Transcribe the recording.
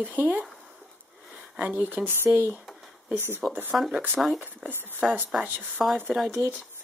Here, and you can see this is what the front looks like. That's the first batch of 5 that I did.